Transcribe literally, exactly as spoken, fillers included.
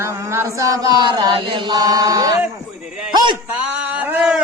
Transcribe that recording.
ನರ್ಸ ಬರಲಿಲ್ಲ. ಕುದುರೆ.